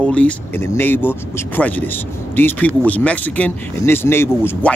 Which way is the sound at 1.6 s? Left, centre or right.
Left.